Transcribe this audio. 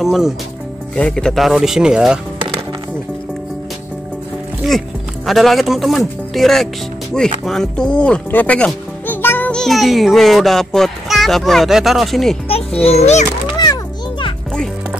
Teman. Oke, kita taruh di sini ya. Wih, ada lagi teman-teman, T-Rex. Wih, mantul. Coba pegang. Ini, weh, dapet. Taruh sini. Wih.